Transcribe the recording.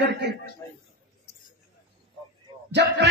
करके। जब।